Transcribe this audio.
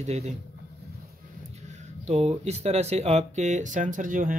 दे दें। तो इस तरह से आपके सेंसर जो हैं।